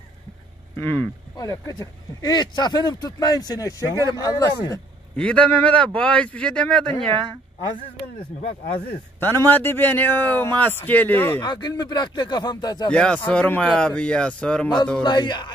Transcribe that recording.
Öyle küçük. İyi safınım tutmayayım seni. Şekerim Allah sizi. İyi de Mehmet abi bana hiçbir şey demedin ya. Aziz bunun ismi. Bak Aziz. Tanımadı beni o maskeli. Ya akıl mı bıraktı kafamda zaten? Ya sorma abi ya sorma doğru. Vallahi.